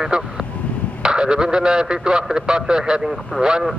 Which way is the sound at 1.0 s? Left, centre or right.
Right.